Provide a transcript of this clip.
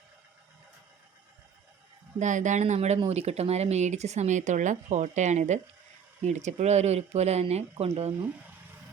ഇതാണ് നമ്മുടെ മൂരിക്കുട്ടന്മാരെ മേടിച്ച സമയത്തുള്ള ഫോട്ടോയാണിത്. മേടിച്ചപ്പോഴും അവർ ഒരുപോലെ തന്നെ കൊണ്ടുവന്നു.